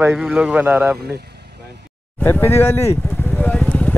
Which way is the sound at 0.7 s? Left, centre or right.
Right.